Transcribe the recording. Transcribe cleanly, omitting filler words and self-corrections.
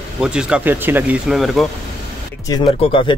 वो चीज़ काफ़ी अच्छी लगी इसमें मेरे को। एक चीज़ मेरे को काफ़ी।